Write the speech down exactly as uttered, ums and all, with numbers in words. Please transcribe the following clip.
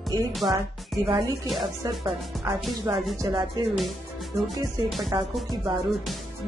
एक बार दिवाली के अवसर पर आतिशबाजी चलाते हुए धोखे से पटाखों की बारूद।